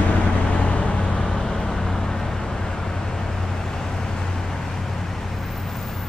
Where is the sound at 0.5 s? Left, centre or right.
Left.